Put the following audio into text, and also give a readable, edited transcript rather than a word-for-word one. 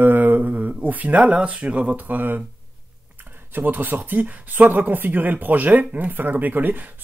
au final, hein, sur votre sortie, soit de reconfigurer le projet, faire un copier-coller,